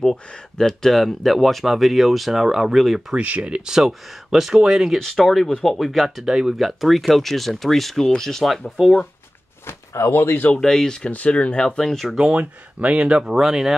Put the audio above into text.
That watch my videos, and I really appreciate it. So let's go ahead and get started with what we've got today. We've got 3 coaches and 3 schools, just like before. One of these old days, considering how things are going, may end up running out.